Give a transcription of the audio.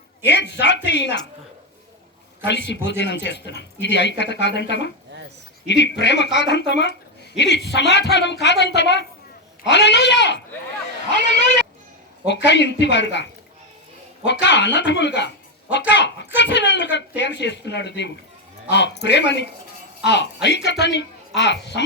ఏ జాతి అయినా కలిసి భోజనం చేస్తున్నాం. ఇది ఐక్యత కాదంటామా? ఇది ప్రేమ కాదంటామా? ఇది సమాధానం కాదంటామా? హల్లెలూయా! హల్లెలూయా! ఒక ఇంటి వారుగా, ఒక అన్నదమ్ములుగా, ఒక అక్కచెల్లెళ్ళుగా తయారు చేస్తున్నాడు దేవుడు. ఆ ప్రేమని, ఆ ఐక్యతని, ఆ.